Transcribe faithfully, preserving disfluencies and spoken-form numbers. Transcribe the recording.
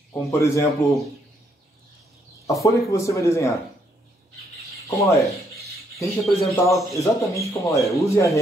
Como, por exemplo, a folha que você vai desenhar. Como ela é? Tente apresentá-la exatamente como ela é. Use a